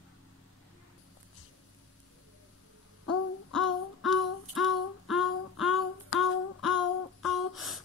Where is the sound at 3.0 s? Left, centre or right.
Left.